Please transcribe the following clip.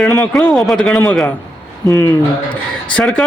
ಹೆಣ್ಮಕ್ಳು, ಒಬ್ಬ ಗಂಡು ಮಗ. ಸರ್ಕಾರ.